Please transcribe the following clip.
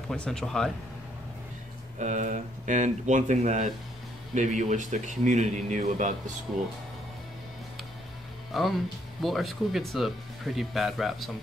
Point Central High. And one thing that maybe you wish the community knew about the school. Well, our school gets a pretty bad rap sometimes.